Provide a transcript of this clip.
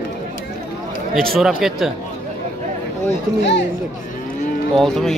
Necha so'rab ketdi? 6050. 6000.